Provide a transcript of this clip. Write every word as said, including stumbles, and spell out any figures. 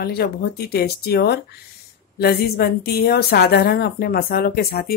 जो बहुत ही टेस्टी और लजीज बनती है और साधारण अपने मसालों के साथ ही।